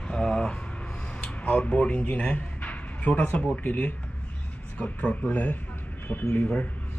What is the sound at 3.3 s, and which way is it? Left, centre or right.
Speech, left.